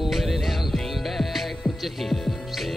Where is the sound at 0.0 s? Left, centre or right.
Centre.